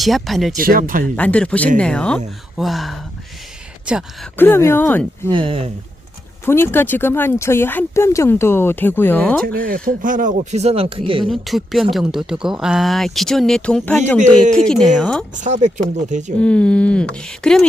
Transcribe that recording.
지하판을 지금 지하판이죠. 만들어 보셨네요. 예, 예. 와. 자, 그러면 예. 보니까 지금 한 저희 한 뼘 정도 되고요. 예, 쟤네 동판하고 비슷한 크기예요. 이거는 두 뼘 정도 되고, 아, 기존의 동판 정도의 크기네요. 400 정도 되죠. 그러면